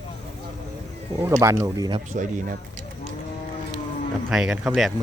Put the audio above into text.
โอ้กระบาลโหนกดีนะครับ สวยดีนะครับ ครับให้กันครับแรก